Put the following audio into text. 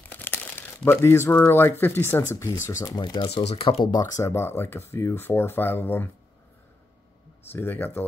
But these were like 50 cents a piece or something like that. So it was a couple bucks. I bought like a few, 4 or 5 of them. See, they got the